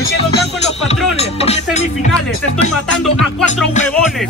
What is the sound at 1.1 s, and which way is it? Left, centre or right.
Music, centre.